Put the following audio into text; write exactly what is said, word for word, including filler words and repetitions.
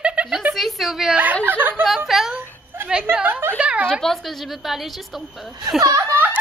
Je suis Sylvia. Je m'appelle Meghna. Is that right? Je pense que je peux parler juste un peu.